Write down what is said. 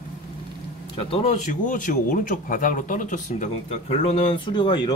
자, 떨어지고 지금 오른쪽 바닥으로 떨어졌습니다. 그러니까 결론은 수류가 이렇게.